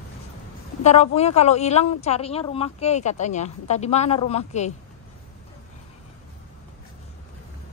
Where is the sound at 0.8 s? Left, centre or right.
Centre.